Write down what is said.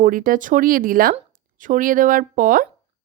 বড়িটা ছড়িয়ে দিলাম। ছড়িয়ে দেওয়ার পর